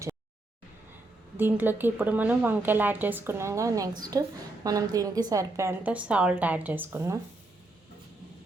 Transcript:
దీంట్లోకి ఇప్పుడు మనం వంకాయలు యాడ్ చేసుకున్నాక నెక్స్ట్ మనం దీనికి సరిపోయేంత సాల్ట్ యాడ్ చేసుకుందాం.